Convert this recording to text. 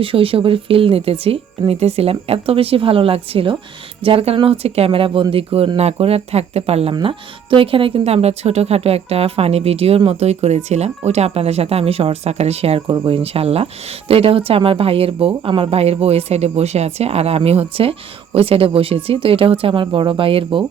শৈশবের ফিল নিতেছিলাম, এত বেশি ভালো লাগছিল, যার কারণে হচ্ছে ক্যামেরা বন্দি না করে আর থাকতে পারলাম না। তো এখানে কিন্তু আমরা ছোটোখাটো একটা ফানি ভিডিওর মতোই করেছিলাম, ওইটা আপনাদের সাথে আমি শর্টস আকারে শেয়ার করবো ইনশাল্লাহ। তো এটা হচ্ছে আমার ভাইয়ের বউ, আমার ভাইয়ের বউ এই সাইডে বসে আছে আর আমি হচ্ছে ওই সাইডে বসেছি। তো এটা হচ্ছে আমার বড় ভাইয়ের বউ।